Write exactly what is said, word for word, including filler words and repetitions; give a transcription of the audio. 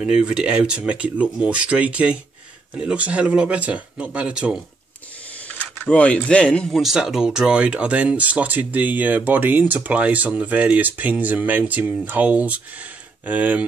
Maneuvered it out to make it look more streaky, and it looks a hell of a lot better. Not bad at all. Right, then, once that had all dried, I then slotted the uh, body into place on the various pins and mounting holes. Um,